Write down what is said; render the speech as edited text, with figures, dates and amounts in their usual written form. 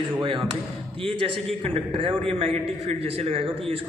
होगा यहाँ पे। तो ये जैसे कि कंडक्टर है और ये मैग्नेटिक फील्ड जैसे लगाएगा तो ये इसको।